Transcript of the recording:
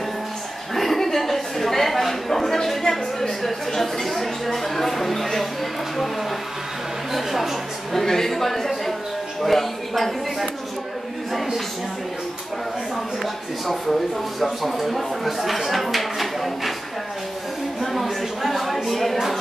Ça, je veux dire, parce que ce japonais, c'est justement maintenant. Oui, mais voilà. Et sans feuilles, des arbres sans feuilles, en plastique. Non, non, c'est vrai.